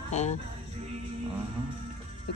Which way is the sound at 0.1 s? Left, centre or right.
Centre.